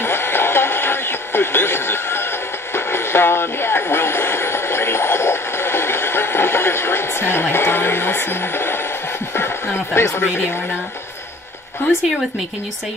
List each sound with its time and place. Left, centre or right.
0.0 s radio: left
2.7 s a sound: left
9.8 s speech: left